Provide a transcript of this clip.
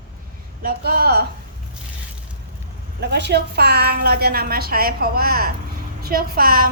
แล้วก็เชือกฟางเราจะนำมาใช้เพราะว่าเชือกฟาง